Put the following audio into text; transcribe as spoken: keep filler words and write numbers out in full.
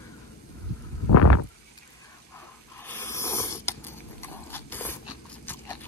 (no speech)